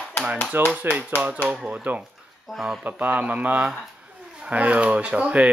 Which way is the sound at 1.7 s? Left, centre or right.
Right.